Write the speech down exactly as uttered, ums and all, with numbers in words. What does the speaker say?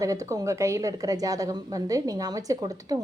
ஜாதகத்துக்கு உங்கள் கையில் இருக்கிற ஜாதகம் வந்து நீங்கள் அமைச்சு கொடுத்துட்டு.